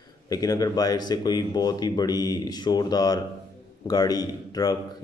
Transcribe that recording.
लेकिन अगर बाहर से कोई बहुत ही बड़ी शोरदार गाड़ी, ट्रक।